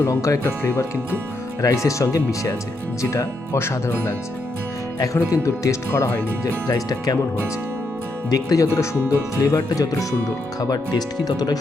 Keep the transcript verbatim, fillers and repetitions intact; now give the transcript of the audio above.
লঙ্কার একটা ফ্লেভার কিন্তু রাইসের সঙ্গে মিশে আছে, যেটা অসাধারণ লাগছে। এখনও কিন্তু টেস্ট করা হয়নি যে রাইসটা কেমন হয়েছে। দেখতে যতটা সুন্দর, ফ্লেভারটা যতটা সুন্দর, খাবার টেস্ট কি ততটাই।